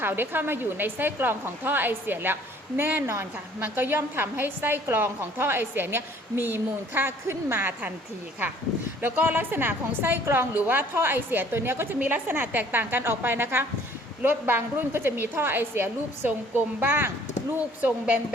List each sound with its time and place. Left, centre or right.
0.0 s a woman's voice: right
9.0 s a woman's voice: right